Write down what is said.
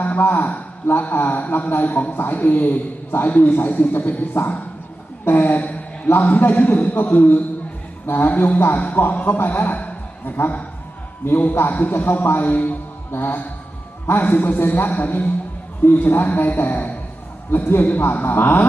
ว่า ลำใดของสาย A สาย B สาย C จะเป็นที่สาม แต่ ลำที่ได้ที่หนึ่งก็คือ นะฮะมีโอกาสเกาะเข้าไปแล้วนะครับ มีโอกาสที่จะเข้าไป นะฮะ50%แล้วตอนนี้ที่ชนะในแต่ละเที่ยวที่ผ่านมา มา